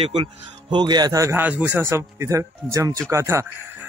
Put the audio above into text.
कुल हो गया था, घास भूसा सब इधर जम चुका था।